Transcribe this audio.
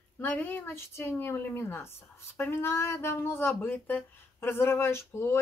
Навеяно чтением Леминаса. Вспоминая давно забытое, разрываешь плоть.